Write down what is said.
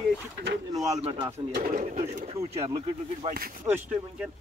چھِ تُہُنٛد اِنوالومٮ۪نٛٹ آسان یَتھ منٛز کہِ تُہۍ چھِو فیوٗچر، لۄکٕٹۍ لۄکٕٹۍ بَچہِ۔ أسۍ تۄہہِ وٕنکٮ۪ن۔